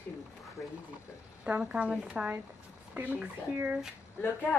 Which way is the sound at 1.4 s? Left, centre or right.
Centre.